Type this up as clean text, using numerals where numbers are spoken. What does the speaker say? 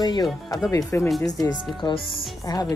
You, I've not been filming these days because I have a